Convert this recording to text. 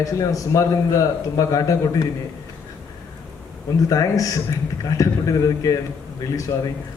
Actually ನಾನು ಸುಮಾರು ದಿನದಿಂದ ತುಂಬ ಕಾಟ ಕೊಟ್ಟಿದ್ದೀನಿ. ಒಂದು thanks, ಕಾಟ ಕೊಟ್ಟಿರೋದಕ್ಕೆ ರಿಯಲಿ ಸಾರಿ.